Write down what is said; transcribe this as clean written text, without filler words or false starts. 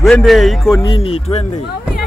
Twende, iko nini? Twende.